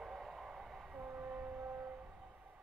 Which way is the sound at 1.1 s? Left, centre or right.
Right.